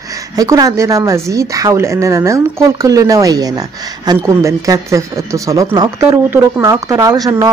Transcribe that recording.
هيكون عندنا مزيد حول أننا ننقل كل نوايانا، هنكون بنكثف اتصالاتنا أكتر وطرقنا أكتر علشان.